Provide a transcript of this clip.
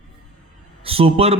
Super.